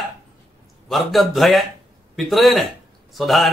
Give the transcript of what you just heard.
वर्गद्वय पितॄन् स्वधा।